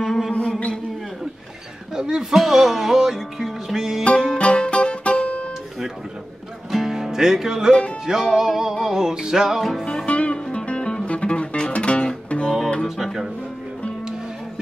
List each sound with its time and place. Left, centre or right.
0.3 s music: left
2.0 s speech: centre
4.3 s music: left
6.7 s music: centre
10.0 s music: left
12.8 s music: centre